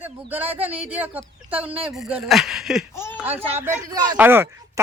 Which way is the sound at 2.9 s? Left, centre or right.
Centre.